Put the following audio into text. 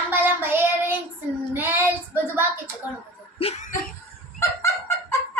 લાંબા લાંબા earrings, nails બધું બાકી છે ઘણું બધું.